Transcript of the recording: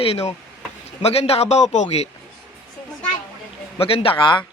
Eh, no? Maganda ka ba o pogi? Maganda. Maganda ka?